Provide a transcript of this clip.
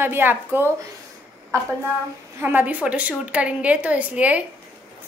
अभी आपको अपना, हम अभी फ़ोटो शूट करेंगे तो इसलिए।